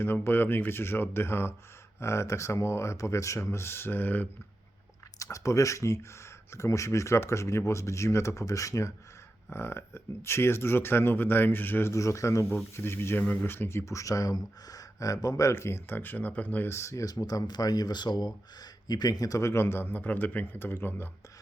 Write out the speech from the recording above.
No, bojownik, wiecie, że oddycha tak samo powietrzem z powierzchni, tylko musi być klapka, żeby nie było zbyt zimne to powierzchnie. Czy jest dużo tlenu? Wydaje mi się, że jest dużo tlenu, bo kiedyś widziałem, jak roślinki puszczają bąbelki, także na pewno jest mu tam fajnie, wesoło i pięknie to wygląda, naprawdę pięknie to wygląda.